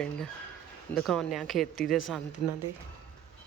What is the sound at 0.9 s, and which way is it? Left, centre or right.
A child's voice, centre.